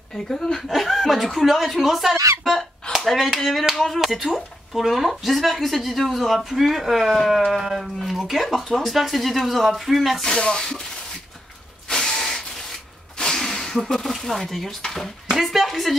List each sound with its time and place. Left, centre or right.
0.3 s speech: centre
0.7 s a woman's voice: centre
4.0 s a woman's voice: centre
7.6 s speech: centre
8.0 s a woman's voice: centre
10.2 s speech: centre
11.9 s mechanisms: centre
13.2 s snake: centre
14.5 s speech: centre
15.2 s speech: centre